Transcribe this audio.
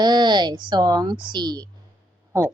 ย 246